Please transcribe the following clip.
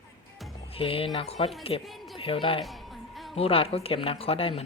โอเค นาคอสเก็บเฮลได้ มูราดก็เก็บนาคอสได้เหมือน